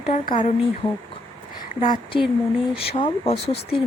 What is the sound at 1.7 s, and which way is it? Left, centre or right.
Speech, left.